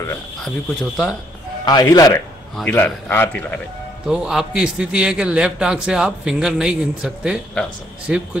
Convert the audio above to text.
अभी कुछ होता है? हाँ, हिला रहे, हिला रहे, हाथ हिला रहे। तो आपकी स्थिति है कि लेफ्ट आंख से आप फिंगर नहीं गिन सकते। हाँ सर। सिर्फ कुछ।